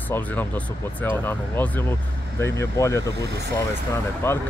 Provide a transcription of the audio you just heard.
S obzirom da su po ceo dan u vozilu, da im je bolje da budu sa ove strane parka.